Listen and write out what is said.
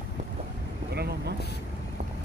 But I'm not.